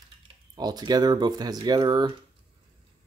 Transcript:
All together, both the heads together.